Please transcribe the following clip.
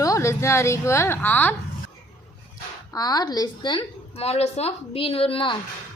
Less than or equal r, r less than modulus of பின்னு வருமா?